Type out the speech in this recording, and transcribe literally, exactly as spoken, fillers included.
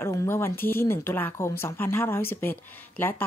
ลงเมื่อวันที่ หนึ่ง ตุลาคม สองพันห้าร้อยหกสิบเอ็ด และ